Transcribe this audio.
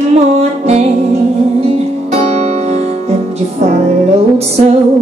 Morning, and you followed so.